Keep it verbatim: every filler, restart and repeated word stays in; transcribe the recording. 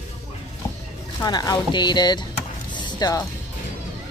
Kinda outdated stuff.